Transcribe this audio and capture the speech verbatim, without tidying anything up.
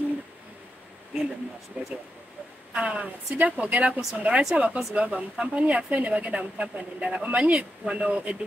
Genda mu maaso, lwaki abantu bava? Ah, sijja kwogera ku nsonga lwaki abakozi bava mu kampani yaffe ne bagenda mu kampani endala. Omanyi wano e.